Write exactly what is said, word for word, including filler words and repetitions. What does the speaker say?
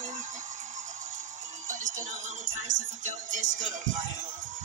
But it's been a long time since I felt this good a while.